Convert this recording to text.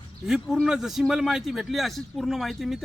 ही पूर्ण जशी मला माहिती भेटली अशीच पूर्ण माहिती मी.